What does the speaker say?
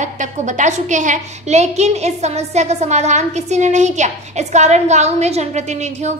तक को बता चुके हैं, लेकिन इस समस्या का समाधान किसी ने नहीं किया। इस कारण गांव में जनप्रतिनिधियों।